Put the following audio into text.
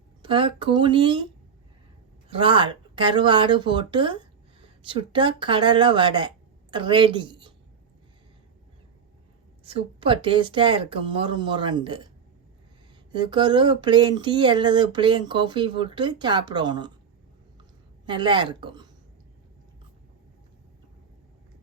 இப்போ கூனி இறால் கருவாடு போட்டு சுட்ட கடலை வடை ரெடி. சூப்பர் டேஸ்ட்டாக இருக்கும், மொறு மொரண்டு. இதுக்கு ஒரு பிளேன் டீ அல்லது பிளேன் காஃபி போட்டு சாப்பிடணும், நல்லா இருக்கும்.